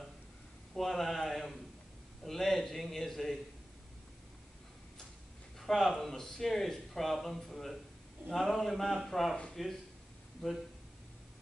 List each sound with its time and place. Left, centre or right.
0.7 s a sound: centre
5.6 s speech: centre
10.4 s speech: centre